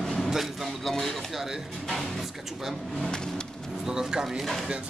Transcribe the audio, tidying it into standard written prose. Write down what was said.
Ten jest dla mojej ofiary z ketchupem, z dodatkami, więc.